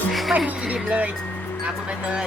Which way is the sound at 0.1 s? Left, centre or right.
Centre.